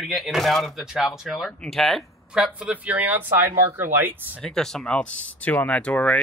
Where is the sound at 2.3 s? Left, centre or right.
Centre.